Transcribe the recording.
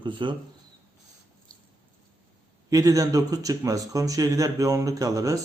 9'u. 7'den 9 çıkmaz. Komşuya gider bir onluk alırız.